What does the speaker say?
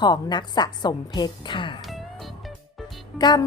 ของนักสะสมเพชรค่ะ กำ